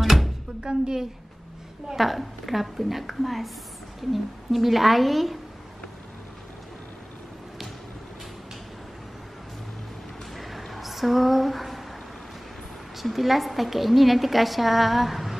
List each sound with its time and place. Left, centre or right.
0.0 s music: centre
0.6 s a woman's voice: right
2.0 s a woman's voice: centre
10.3 s a sound: centre
12.9 s a woman's voice: centre